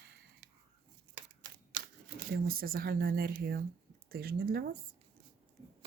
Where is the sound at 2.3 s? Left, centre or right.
Right.